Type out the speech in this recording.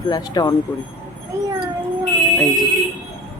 ফ্ল্যাশটা on করি, এই যে।